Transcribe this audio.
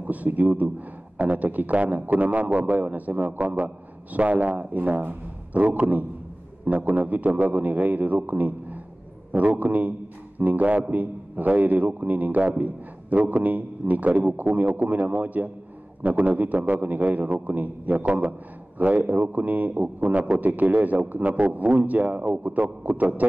Kusujudu anatakikana. Kuna mambo ambayo wanasema kwamba swala ina rukni na kuna vitu ambavyo ni ghairi rukni. Rukni ni ngapi? Ghairi rukni ni ngapi? Rukni ni karibu 10 au 11, na kuna vitu ambavyo ni ghairi rukni, ya kwamba rukni unapotekeleza, unapovunja au kutote.